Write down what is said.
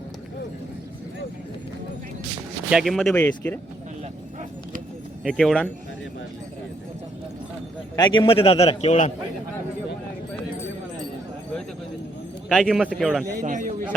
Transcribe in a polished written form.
क्या किंमत है भैया इसकी रे? हे केवडान काय किंमत आहे दादा रे केवडान? काय किंमत आहे केवडान?